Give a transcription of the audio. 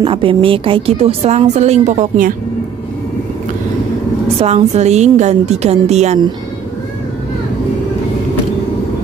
AB Mix, kayak gitu, selang-seling pokoknya. Selang-seling, ganti-gantian.